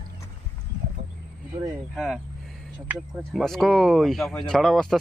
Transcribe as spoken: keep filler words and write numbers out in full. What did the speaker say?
হ্যাঁ। মাছ কই? ছাড়া বস্তা।